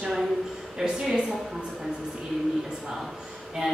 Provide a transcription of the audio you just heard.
Showing there are serious health consequences to eating meat as well. And